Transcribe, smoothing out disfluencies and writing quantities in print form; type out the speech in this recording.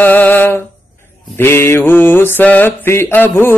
देऊ शक्ति।